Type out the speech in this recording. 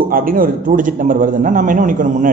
அப்படின்னு ஒரு 2 digit number வருதுன்னா நம்ம என்ன பண்ணிக்கணும்? முன்னாடி.